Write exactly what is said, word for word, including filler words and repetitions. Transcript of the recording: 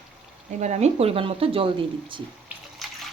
এবার আমি পরিমাণ মতো জল দিয়ে দিচ্ছি।